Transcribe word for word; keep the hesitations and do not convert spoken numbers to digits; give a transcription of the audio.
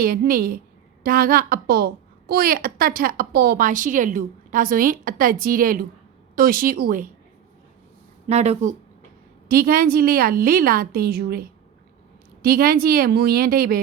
ရနှစ်ရဒါကအပေါ်ကိုယ့်ရဲ့အသက်ထက်အပေါ်ပါရှိတဲ့လူဒါဆိုရင်အသက်ကြီးတဲ့လူတိုရှိဥဝေနောက်တစ်ခုဒီခန်းကြီးလေးကလေ့လာသင်ယူတယ်ဒီခန်းကြီးရဲ့မူရင်းအဓိပ္ပာယ်။